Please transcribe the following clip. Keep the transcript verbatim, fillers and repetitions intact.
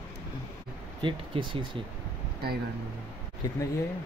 Kit किस चीज़ की? Tiger. कितने की है ये?